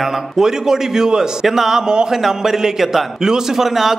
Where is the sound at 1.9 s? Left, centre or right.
Right.